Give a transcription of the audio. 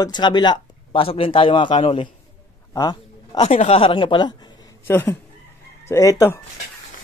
Sa kabila, pasok din tayo mga kanoli. Ah? Ay, nakaharang na pala. So ito.